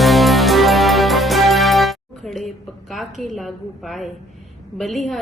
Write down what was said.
खड़े पक्का के लागू पाए, बलिहारी।